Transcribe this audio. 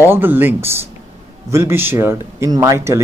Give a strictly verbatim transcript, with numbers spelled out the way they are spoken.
All the links will be shared in my Telegram.